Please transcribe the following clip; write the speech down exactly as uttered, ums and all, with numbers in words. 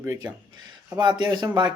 ഉപയോഗിക്കാം. അപ്പോൾ അത്യാവശ്യം ബാക്കി.